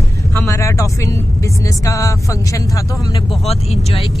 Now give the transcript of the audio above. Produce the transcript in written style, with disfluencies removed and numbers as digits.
हमारा dolphin business का function था, तो हमने बहुत इंजॉय किया।